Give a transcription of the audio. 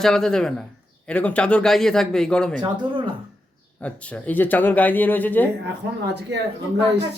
চালাতে দেবে না, এরকম চাদর গায়ে দিয়ে থাকবে এই গরমে? চাদরও না। আচ্ছা, এই যে চাদর গায়ে দিয়ে রয়েছে যে। এখন আজকে আমরা এসেছি।